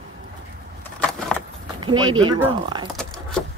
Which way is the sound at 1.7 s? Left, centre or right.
Centre.